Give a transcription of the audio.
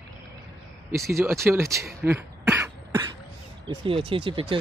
इसकी जो अच्छी वाली अच्छी इसकी अच्छी अच्छी पिक्चर्स।